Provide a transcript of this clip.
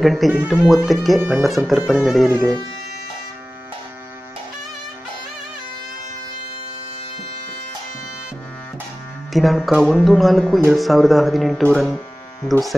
ಗಂಟೆ 8:30ಕ್ಕೆ ಅನ್ನ ಸಂತರ್ಪಣೆ ನಡೆಯಲಿದೆ. ದಿನಾಂಕ 1/4/2018 ರಂದು.